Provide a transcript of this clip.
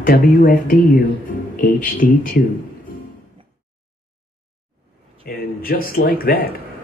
WFDU HD2. And just like that,